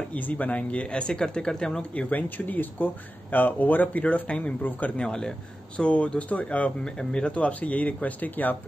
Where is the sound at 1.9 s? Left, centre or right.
Centre.